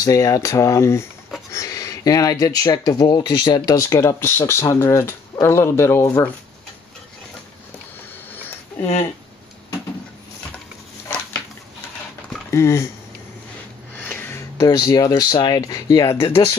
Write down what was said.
That. And I did check the voltage. That does get up to 600 or a little bit over. There's the other side. Yeah, this